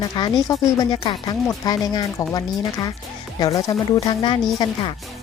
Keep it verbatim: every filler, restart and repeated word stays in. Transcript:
นะคะ นี่ก็คือบรรยากาศทั้งหมดภายในงานของวันนี้นะคะ เดี๋ยวเราจะมาดูทางด้านนี้กันค่ะ